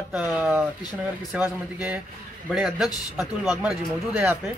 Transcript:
कृष्णनगर की सेवा समिति के बड़े अध्यक्ष अतुल वाघमारे जी मौजूद है यहाँ पे।